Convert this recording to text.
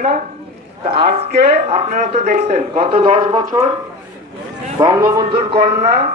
না। আজকে আপনারা তো দেখছেন গত 10 বছর বঙ্গবন্ধুর কন্যা।